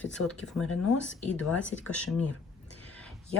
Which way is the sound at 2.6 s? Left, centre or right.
Left.